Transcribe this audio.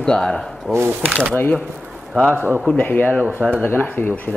Gaara oo uu ku shaqeeyo, kaas oo ku dhex yaala Wasaaradda Ganacsiga iyo Warshadaha.